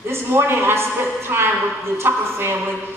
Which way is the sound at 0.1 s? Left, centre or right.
Right.